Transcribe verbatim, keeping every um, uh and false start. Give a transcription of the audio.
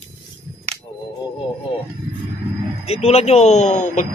Oo, oo, oo, oo. Di tulad nyo, mag